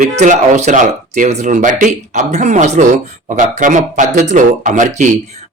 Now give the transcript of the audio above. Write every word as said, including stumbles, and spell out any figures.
వ్యక్తుల అవసరాల తీవ్రతను బట్టి అబ్రహ్మాస్లో ఒక క్రమ పద్ధతిలో అమర్చి.